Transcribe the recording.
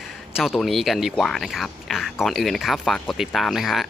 เจ้าตัวนี้กันดีกว่านะครับก่อนอื่นนะครับฝากกดติดตามนะฮะ